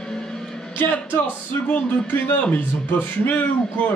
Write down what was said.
14 secondes de pénal, mais ils ont pas fumé eux ou quoi?